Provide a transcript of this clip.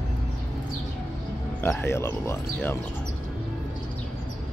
أحيا الله أبو ضاري، يا مرحبا.